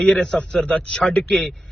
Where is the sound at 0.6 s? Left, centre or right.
Left.